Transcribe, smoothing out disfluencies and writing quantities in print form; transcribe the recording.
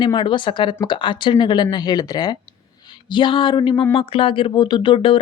ಮಾಡುವ ಸಕಾರಾತ್ಮಕ ಆಚರಣೆಗಳನ್ನು ಹೇಳಿದ್ರೆ, ಯಾರು ನಿಮ್ಮ ಮಕ್ಕಳಾಗಿರ್ಬೋದು, ದೊಡ್ಡವರು.